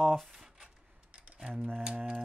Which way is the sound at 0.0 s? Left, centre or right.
Centre.